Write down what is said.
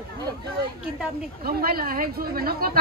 Yên tâm đi. Không phải là hên xui mà nó có.